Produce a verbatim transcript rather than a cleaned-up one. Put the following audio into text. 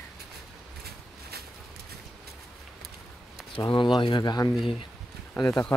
سبحان الله وبحمده عدد.